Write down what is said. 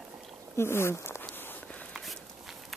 Mm-mm.